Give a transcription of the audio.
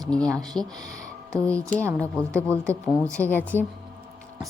নিয়ে আসি। তো এই যে আমরা বলতে বলতে পৌঁছে গেছি।